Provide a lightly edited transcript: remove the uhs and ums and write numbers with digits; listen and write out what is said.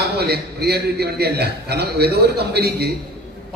പോലെ ഫ്രീ ആയിട്ട് കിട്ടിയ വണ്ടിയല്ല. കാരണം ഏതോ ഒരു കമ്പനിക്ക്.